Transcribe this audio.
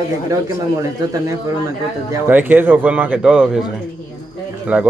Lo que creo que me molestó también fueron unas gotas de agua. ¿Sabes que eso fue más que todo, fíjese? La